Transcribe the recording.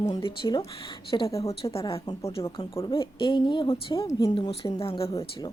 মন্দির ছিল সেটাকে হচ্ছে তারা এখন পর্যবেক্ষণ করবে। এই নিয়ে হচ্ছে হিন্দু মুসলিম দাঙ্গা হয়েছিল।